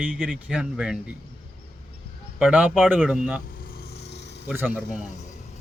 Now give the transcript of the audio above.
സ്വീകരിക്കാൻ വേണ്ടി പെടാപ്പാട് വിടുന്ന ഒരു സന്ദർഭമാണുള്ളത്.